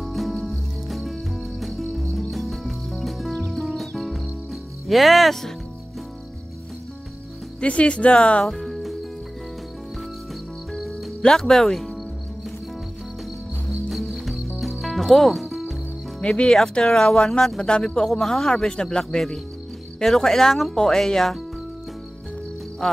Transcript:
Yes! This is the blackberry. Naku, maybe after 1 month, madami po ako maha-harvest na blackberry. Pero kailangan po ay